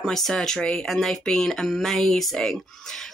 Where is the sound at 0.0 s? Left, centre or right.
Centre.